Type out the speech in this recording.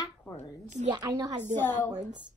Backwards. Yeah, I know how to do it backwards.